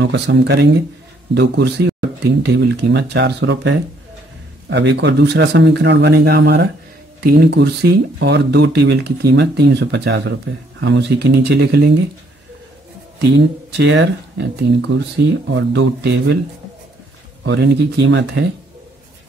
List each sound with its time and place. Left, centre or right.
0.0 s speech: right
13.4 s speech: right
17.5 s speech: right